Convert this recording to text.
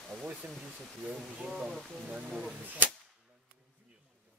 А 80 я уже там на нервничал.